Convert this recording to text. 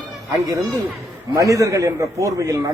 அங்கிருந்து மனிதர்கள் என்ற போர்வையில்.